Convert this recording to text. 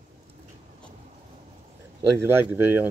So if you like the video.